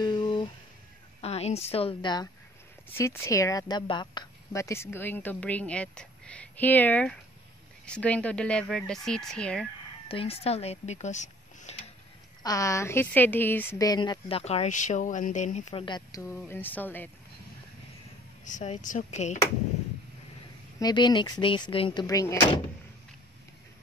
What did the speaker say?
To install the seats here at the back, but he's going to bring it here. He's going to deliver the seats here to install it because he said he's been at the car show and then he forgot to install it. So it's okay. Maybe next day he's going to bring it.